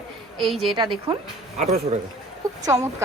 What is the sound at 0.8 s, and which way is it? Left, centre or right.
Speech, centre.